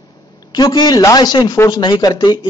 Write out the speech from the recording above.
क्योंकि लॉ इसे इन्फोर्स नहीं करते।